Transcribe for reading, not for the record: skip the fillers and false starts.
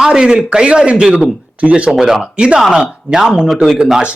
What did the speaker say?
ആ രീതിയിൽ കൈകാര്യം ചെയ്തതും TJ ശമുവേലാണ്. ഇതാണ് ഞാൻ മുന്നോട്ട് വയ്ക്കുന്ന ആശയം.